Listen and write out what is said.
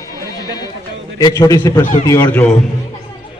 एक छोटी सी प्रस्तुति और जो।